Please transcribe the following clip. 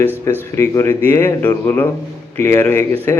Space free করে দিয়ে ডোরগুলো clear হয়ে গেছে।